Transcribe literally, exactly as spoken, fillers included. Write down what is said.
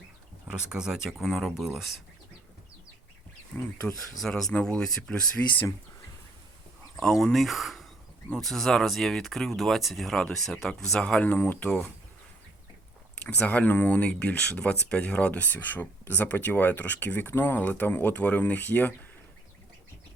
Розказати, як воно робилось. Ну, тут зараз на вулиці плюс вісім, а у них, ну, це зараз я відкрив, двадцять градусів, так в загальному то. В загальному у них більше двадцять п'ять градусів, що запотіває трошки вікно, але там отвори в них є.